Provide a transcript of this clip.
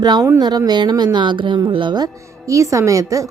brown നിറം വേണമെന്ന ആഗ്രഹമുള്ളവർ ഈ സമയത്ത്